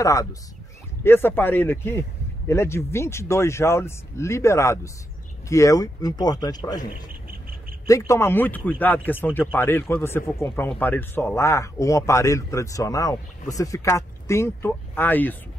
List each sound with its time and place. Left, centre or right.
0.0 s speech: centre